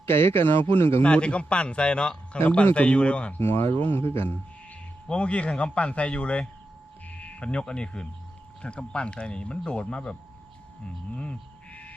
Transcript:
ไก่กันเนาะผู้หนึ่งก็ น่า มุด จะกำปั้นใส่เนาะขันกำปั้นใส่อยู่เลยว่างั้น หัวร่งคือกัน ว่าเมื่อกี้ขันกำปั้นใส่อยู่เลยขันยกอันนี้ขึ้นขันกำปั้นใส่นี่มันโดดมาแบบ อืม